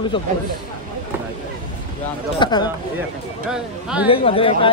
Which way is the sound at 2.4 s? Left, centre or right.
Centre.